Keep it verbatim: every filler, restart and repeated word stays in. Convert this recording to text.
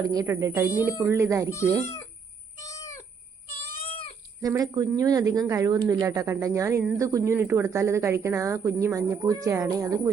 തുടങ്ങിയിട്ടുണ്ട് കേട്ടോ. ഇന്നിനി ഫുൾ ഇതായിരിക്കുവേ. നമ്മുടെ കുഞ്ഞുവിനധികം കഴിവൊന്നുമില്ല കേട്ടോ. കണ്ട, ഞാൻ എന്ത് കുഞ്ഞിനിട്ട് കൊടുത്താലും അത് കഴിക്കണ ആ കുഞ്ഞ് മഞ്ഞപ്പൂച്ചയാണ്. അതും.